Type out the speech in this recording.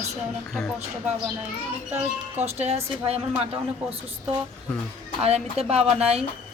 অনেকটা কষ্ট, বাবা নাই, অনেকটা কষ্টে আছি ভাই। আমার মাটা অনেক অসুস্থ, আর এমনিতে বাবা নাই।